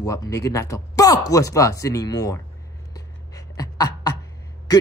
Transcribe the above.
Up, nigga, not to fuck with us anymore. Good.